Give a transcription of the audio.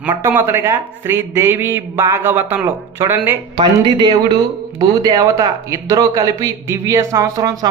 మొట్టమొదటిగా శ్రీదేవి భాగవతంలో చూడండి, పంది దేవుడు భూదేవత ఇద్దరూ కలిపి దివ్య సంవత్సరం.